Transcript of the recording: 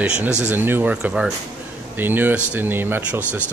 This is a new work of art, the newest in the metro system.